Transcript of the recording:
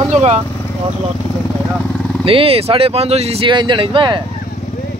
500 का 8 लाख की। नहीं, 550 सीसी का इंजन है इसमें।